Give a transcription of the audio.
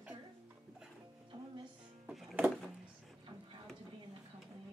I'm gonna miss I'm proud to be in that company.